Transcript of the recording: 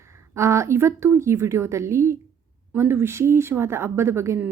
ಇವತ್ತು ಈ ವಿಡಿಯೋದಲ್ಲಿ ಒಂದು ವಿಶೇಷವಾದ ಹಬ್ಬದ ಬಗ್ಗೆ.